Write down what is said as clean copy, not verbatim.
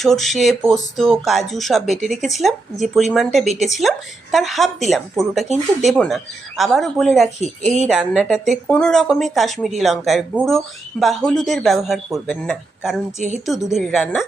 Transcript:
সর্ষে, পোস্ত, কাজু সব বেটে রেখেছিলাম। যে পরিমাণটা বেটেছিলাম তার হাফ দিলাম, পুরোটা কিন্তু দেবো না। আবারও বলে রাখি, এই রান্নাটাতে কোনো রকমের কাশ্মীরি লঙ্কার গুঁড়ো বা হলুদের ব্যবহার করবেন না, কারণ যেহেতু দুধের রান্না।